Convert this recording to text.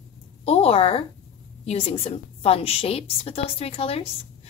or using some fun shapes with those three colors.